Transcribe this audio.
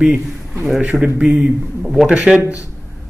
Should it be watersheds?